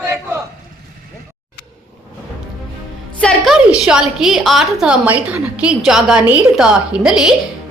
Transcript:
ಸರ್ಕಾರಿ ಶಾಲೆಗೆ ಆಟದ ಮೈದಾನಕ್ಕೆ ಜಾಗ ನೀಡದ ಹಿನ್ನೆಲೆ.